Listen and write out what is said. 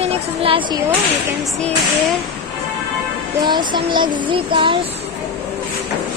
Phoenix Palassio, you can see here. There are some luxury cars.